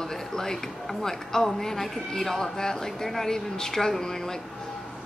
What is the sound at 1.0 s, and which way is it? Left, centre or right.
Speech, centre.